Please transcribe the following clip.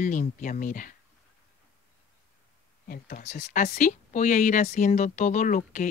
Limpia, mira. Entonces así voy a ir haciendo todo lo que